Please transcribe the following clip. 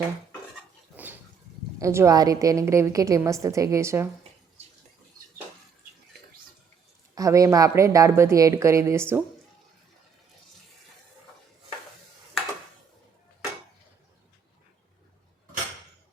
જો આ રીતે એની ગ્રેવી કેટલી મસ્ત થઈ ગઈ છે. હવે એમાં આપણે દાળ બધી એડ કરી દઈશું.